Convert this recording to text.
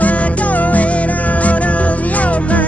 Going out of your mind.